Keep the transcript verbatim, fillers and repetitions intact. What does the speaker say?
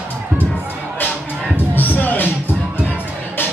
Son.